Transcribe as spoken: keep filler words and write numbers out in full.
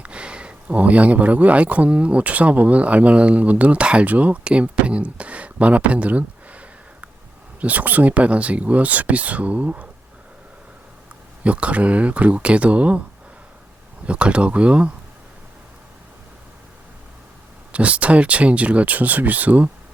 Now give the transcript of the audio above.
어, 양해 바라고요. 아이콘 뭐 초상화 보면 알만한 분들은 다 알죠. 게임 팬인 만화 팬들은. 속성이 빨간색이고요. 수비수 역할을, 그리고 gather 역할도 하고요. 자, 스타일 체인지를 갖춘 수비수.